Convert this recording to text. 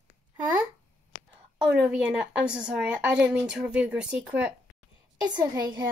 Huh? Oh no, Vienna, I'm so sorry. I didn't mean to reveal your secret. It's okay, Kale.